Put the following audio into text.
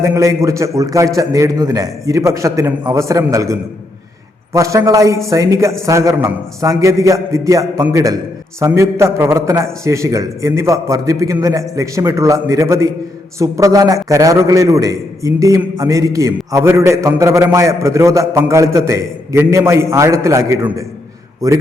ങ്ങളെയും കുറിച്ച് ഉൾക്കാഴ്ച നേടുന്നതിന് ഇരുപക്ഷത്തിനും അവസരം നൽകുന്നു. വർഷങ്ങളായി സൈനിക സഹകരണം, സാങ്കേതിക വിദ്യ പങ്കിടൽ, സംയുക്ത പ്രവർത്തന ശേഷികൾ എന്നിവ വർദ്ധിപ്പിക്കുന്നതിന് ലക്ഷ്യമിട്ടുള്ള നിരവധി സുപ്രധാന കരാറുകളിലൂടെ ഇന്ത്യയും അമേരിക്കയും അവരുടെ തന്ത്രപരമായ പ്രതിരോധ പങ്കാളിത്തത്തെ ഗണ്യമായി ആഴത്തിലാക്കിയിട്ടുണ്ട്. ഒരു.